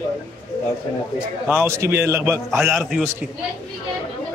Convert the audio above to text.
हाँ उसकी भी लगभग 1000 थी उसकी।